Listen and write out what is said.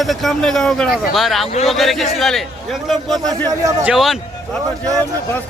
काम नाही गावाकडे आता. बरं, आंघोळ वगैरे कशी झाले? एकदम पद्धतशीर. जेवण? आता जेवण फर्स्ट.